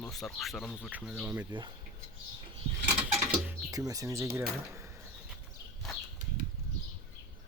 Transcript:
Dostlar, kuşlarımız uçmaya devam ediyor. Bir kümesimize girelim.